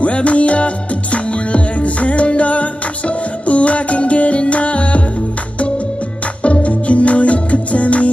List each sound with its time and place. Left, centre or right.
0.0 s music: left
6.4 s music: left